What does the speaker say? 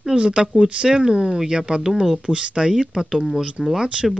Ну, за такую цену я подумала, пусть стоит, потом, может, младший.